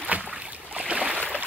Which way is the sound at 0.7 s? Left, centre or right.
Right.